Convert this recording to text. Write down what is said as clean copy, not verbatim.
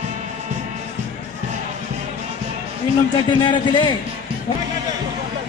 இன்னும் சற்று நேரத்திலே.